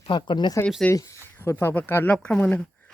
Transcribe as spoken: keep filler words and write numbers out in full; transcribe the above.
ผักก่อนนะครับ FC ผลผักประกาศรอบค่ำกันนะครับ